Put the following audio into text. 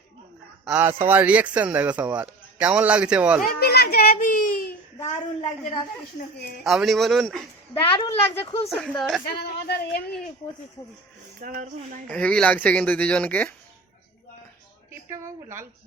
আর সবার রিয়াকশন দেখো সবার, কেমন লাগছে বল? হেভি লাগছে, হেভি। দারুণ লাগছে রাধা কৃষ্ণকে। আপনি বলুন। দারুণ লাগছে, খুব সুন্দর। আমাদের এমনি প্রচুর ছবি। হেভি লাগছে কিন্তু দুজনকে।